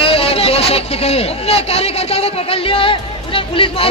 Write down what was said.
और दो शब्द कहें। अपने कार्यकर्ता को पकड़ लिया है, उधर पुलिस।